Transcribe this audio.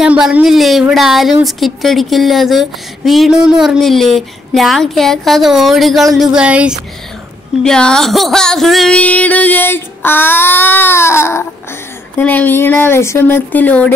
ഞാൻ പറഞ്ഞില്ലേ ഇവിടെ ആരും സ്കിറ്റ് അടിക്കില്ല, അത് വീണു എന്ന് പറഞ്ഞില്ലേ? ഞാൻ കേൾക്കാതെ ഓടിക്കളഞ്ഞു ഗൈസ്. ഞാൻ അത് വീണു ഗൈസ്. അങ്ങനെ വീണ വിഷമത്തിൽ ഓടി.